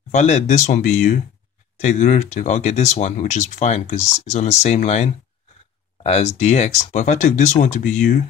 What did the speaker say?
If I let this one be u, take the derivative, I'll get this one, which is fine because it's on the same line as dx. But if I took this one to be u